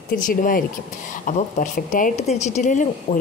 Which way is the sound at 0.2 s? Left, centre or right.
Left.